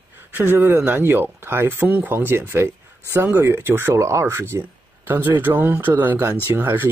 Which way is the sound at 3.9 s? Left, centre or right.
Right.